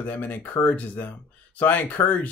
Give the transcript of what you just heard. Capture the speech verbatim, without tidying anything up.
Them and encourages them. So I encourage